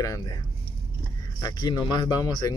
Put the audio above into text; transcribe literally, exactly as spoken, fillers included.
Grande. Aquí nomás vamos en